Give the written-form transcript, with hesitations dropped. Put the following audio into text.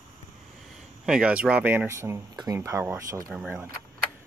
Hey guys, Rob Anderson, Clean Power Wash, Salisbury, Maryland.